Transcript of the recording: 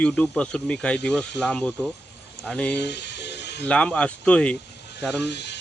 यूट्यूबपासून मी काही दिवस लांब होतो आणि लांब असतोही, कारण.